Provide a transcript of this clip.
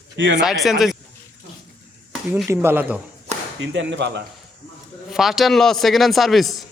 Side change. ইগুন team বালা তো। তিনটে এমনি পালা। First hand loss, second hand service.